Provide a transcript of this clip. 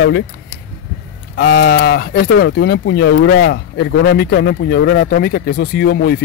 Este, bueno, tiene una empuñadura ergonómica, una empuñadura anatómica, que eso ha sido modificado.